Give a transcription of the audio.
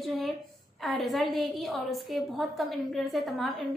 जो है रिज़ल्ट देगी और उसके बहुत कम इंग्रेडिएंट्स है, तमाम।